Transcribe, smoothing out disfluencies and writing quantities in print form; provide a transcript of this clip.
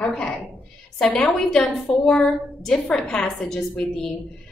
Okay, so now we've done 4 different passages with you.